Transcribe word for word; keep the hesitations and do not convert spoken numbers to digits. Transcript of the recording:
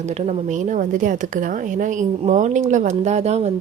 வந்துட்டோம். நம்ம மெயினாக வந்ததே அதுக்கு தான். ஏன்னா மார்னிங்கில் வந்தால் தான் வந்து.